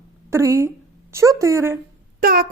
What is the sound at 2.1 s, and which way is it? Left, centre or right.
Speech, right.